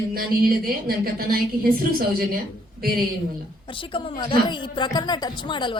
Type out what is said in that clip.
ನಾನು ಹೇಳಿದೆ, ನನ್ನ ಕಥಾನಾಯಕಿ ಹೆಸರು ಸೌಜನ್ಯ, ಬೇರೆ ಏನು ಅಲ್ಲ. ಹರ್ಷಿಕಾ ಮ್ಯಾಮ್, ಹಾಗಾದ್ರೆ ಈ ಪ್ರಕರಣ ಟಚ್ ಮಾಡಲ್ವಾ?